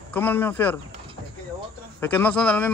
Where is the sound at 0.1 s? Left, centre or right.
Centre.